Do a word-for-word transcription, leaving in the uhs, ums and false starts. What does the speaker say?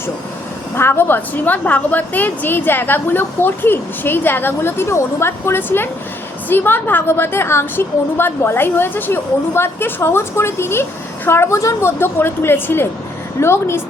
ভাগবত, শ্রীমদ্ ভাগবতের যেই জায়গাগুলো কঠিন সেই জায়গাগুলো তিনি অনুবাদ করেছিলেন। শ্রীমদ্ ভাগবতের আংশিক অনুবাদ বলাই হয়েছে, সেই অনুবাদকে সহজ করে তিনি সর্বজন বোধ্য করে তুলেছিলেন। লোক।